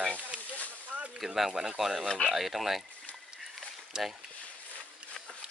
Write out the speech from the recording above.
Kiện vàng vẫn đang còn ở trong này. Đây.